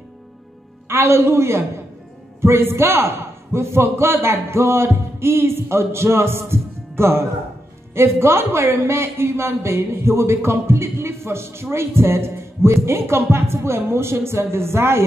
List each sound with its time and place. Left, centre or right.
0.8 s a man's voice: right